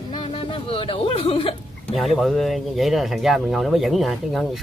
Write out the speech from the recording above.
Nó vừa đủ luôn. Nhờ nó bự như vậy đó thành ra mình ngồi nó mới vững nè chứ.